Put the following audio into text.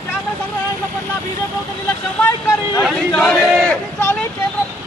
కాంగ్రెస్ అగ్రనాయకుల పట్ల బీజేపీ ప్రభుత్వం నిర్లక్ష్యం వైఖరి నశించాలి. కేంద్ర.